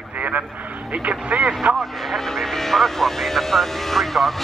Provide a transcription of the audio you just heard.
And he can see his target ahead of him, his first one being the 33 car.